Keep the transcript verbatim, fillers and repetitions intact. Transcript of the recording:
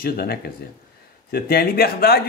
Né? Quer dizer, você tem a liberdade.